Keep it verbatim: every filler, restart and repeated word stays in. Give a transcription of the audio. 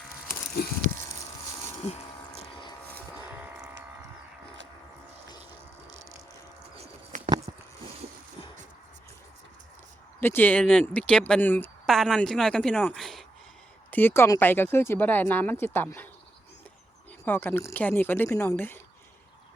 เดี๋ยวเจไปเก็บอันปลานั่นจักหน่อยกันพี่น้อง ถือกล่องไปก็คือจิบ่ได้น้ำมันจิต่ำ พอกันแค่นี้ก็ได้พี่น้องเด้อ